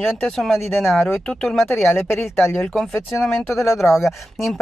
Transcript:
Ingente somma di denaro e tutto il materiale per il taglio e il confezionamento della droga. In